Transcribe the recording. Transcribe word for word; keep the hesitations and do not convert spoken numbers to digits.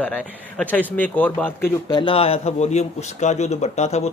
रहा है। अच्छा, इसमें एक और बात के जो पहला आया था वॉल्यूम, उसका जो दुपट्टा था वो।